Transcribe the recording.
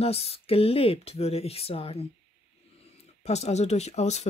Gelebt, würde ich sagen. Passt also durchaus für